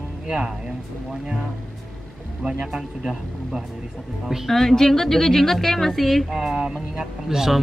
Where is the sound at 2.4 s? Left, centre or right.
Right.